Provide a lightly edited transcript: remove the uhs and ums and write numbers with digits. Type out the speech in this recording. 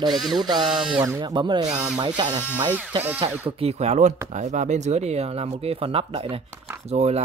Đây là cái nút nguồn nhá. Bấm vào đây là máy chạy này, máy chạy cực kỳ khỏe luôn. Đấy, và bên dưới thì là một cái phần nắp đậy này, rồi là.